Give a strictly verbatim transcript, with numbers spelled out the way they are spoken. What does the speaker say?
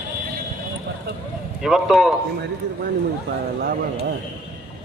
ಇವತ್ತು ಲಾಭ.